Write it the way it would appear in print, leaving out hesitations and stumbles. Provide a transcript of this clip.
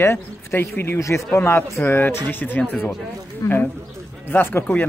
W tej chwili już jest ponad 30 tysięcy złotych. Zaskakuje.